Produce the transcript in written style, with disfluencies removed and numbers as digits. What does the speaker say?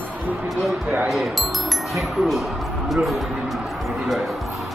이렇게 이제 아예 100% 무료로 드려요.